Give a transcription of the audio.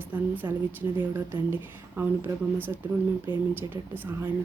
సెలవిచ్చిన దేవుడో తండ్రి. అవును ప్రభా, మా శత్రువులు మేము ప్రేమించేటట్టు సహాయం.